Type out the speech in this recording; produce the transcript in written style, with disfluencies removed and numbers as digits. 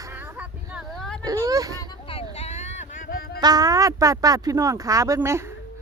ปาดปาดปาดพี่น้องขาเบิ่งแหน่